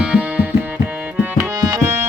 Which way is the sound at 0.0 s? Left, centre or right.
Right.